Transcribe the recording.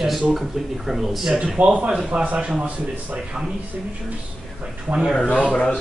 Is so completely criminal. Yeah, to qualify as a class action lawsuit, it's like how many signatures? Like 20 or I don't know, but I was